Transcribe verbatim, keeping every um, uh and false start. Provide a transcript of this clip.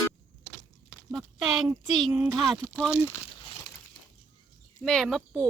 บักแตงจริงค่ะทุกคน แม่มาปลูก